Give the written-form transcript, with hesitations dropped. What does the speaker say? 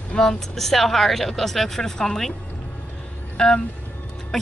Want stijlhaar is ook wel eens leuk voor de verandering. Want